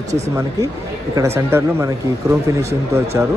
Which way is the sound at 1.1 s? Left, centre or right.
Centre.